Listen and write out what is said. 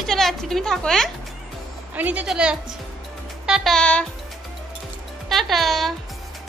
চলে যাচ্ছি, তুমি থাকো। হ্যাঁ, আমি নিচে চলে যাচ্ছি। Tata tata.